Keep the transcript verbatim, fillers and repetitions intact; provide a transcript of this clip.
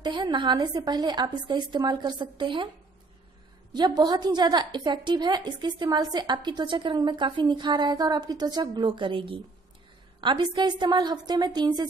हैं। नहाने से पहले आप इसका इस्तेमाल कर सकते हैं। यह बहुत ही ज्यादा इफेक्टिव है। इसके इस्तेमाल से आपकी त्वचा के रंग में काफी निखार आएगा और आपकी त्वचा ग्लो करेगी। आप इसका इस्तेमाल हफ्ते में तीन से।